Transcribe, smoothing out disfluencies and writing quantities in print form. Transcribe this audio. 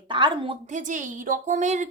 তার মধ্যে যে এই রকমের।